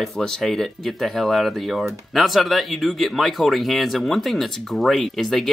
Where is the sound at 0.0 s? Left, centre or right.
Centre.